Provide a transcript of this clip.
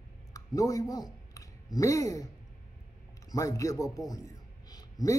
No, he won't. Men might give up on you.